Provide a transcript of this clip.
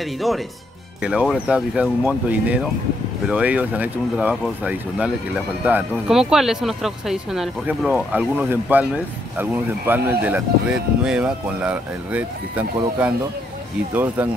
Medidores. Que la obra estaba fijada en un monto de dinero, pero ellos han hecho un trabajo adicionales que le ha faltado. Entonces, ¿cómo cuáles son los trabajos adicionales? Por ejemplo, algunos empalmes de la red nueva con el red que están colocando, y todos están.